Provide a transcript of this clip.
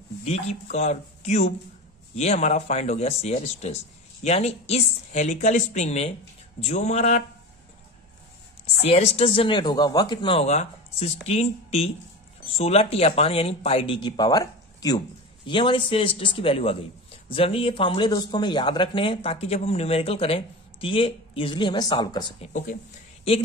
D की power cube. ये हमारा फाइंड हो गया शेयर स्ट्रेस। यानी इस हेलिकल स्प्रिंग में जो हमारा shear stress generate होगा वह कितना होगा, 16 T 16 T अपान यानी पाई डी की पावर क्यूब। ये हमारी शेयर स्ट्रेस की वैल्यू आ गई। जनरली ये फार्मूले दोस्तों हमें याद रखने हैं ताकि जब हम न्यूमेरिकल करें तो ये इजिली हमें सॉल्व कर सकें। ओके, एक।